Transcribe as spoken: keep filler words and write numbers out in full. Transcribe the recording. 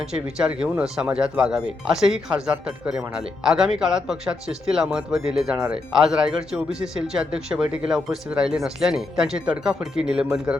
विचार घेऊनच समाजात वागावे, असेही खासदार तटकरे म्हणाले. आगामी काळात पक्षात शिस्तीला महत्त्व दिले जाणार आहे. आज रायगडचे ओबीसी सेलचे अध्यक्ष बैठकीला उपस्थित राहिले नसल्याने त्यांचे तडकाफडकी निलंबन करत.